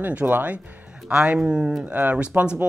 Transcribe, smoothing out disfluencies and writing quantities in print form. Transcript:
In July. I'm responsible